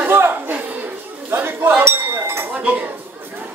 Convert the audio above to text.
Далеко.